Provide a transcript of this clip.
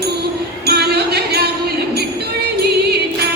മാലോകരാകുലം വിട്ടൊഴിഞ്ഞീ.